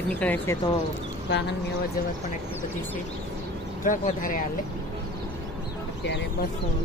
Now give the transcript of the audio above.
નીકળે છે તો વાહનની અવર જવર પણ એટલી બધી છે. ટ્રક વધારે હાલે અત્યારે, બસ.